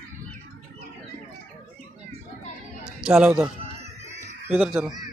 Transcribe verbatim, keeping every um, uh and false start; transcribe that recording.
चलो उधर, इधर चलो।